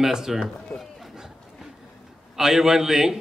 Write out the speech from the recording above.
Master. Ayer Ling.